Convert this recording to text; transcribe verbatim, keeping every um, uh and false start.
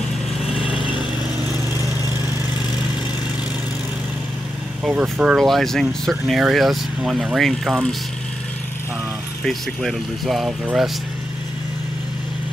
Over fertilizing certain areas, and when the rain comes, uh, basically it'll dissolve the rest.